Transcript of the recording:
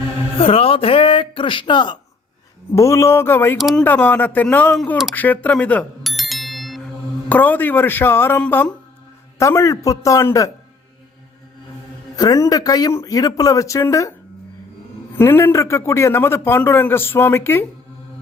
ராதே கிருஷ்ணா. பூலோக வைகுண்டமான தென்னாங்கூர் க்ஷேத்திரம் இது. குரோதி வருஷ ஆரம்பம், தமிழ் புத்தாண்டு. ரெண்டு கையும் இடுப்பில் வச்சுண்டு நின்றுருக்கக்கூடிய நமது பாண்டுரங்க சுவாமிக்கு.